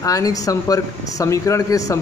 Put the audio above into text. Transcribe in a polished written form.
आयनिक संपर्क समीकरण के।